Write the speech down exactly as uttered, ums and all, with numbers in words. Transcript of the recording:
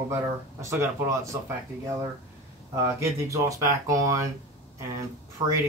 Better. I still gotta put all that stuff back together, uh, get the exhaust back on, and pray to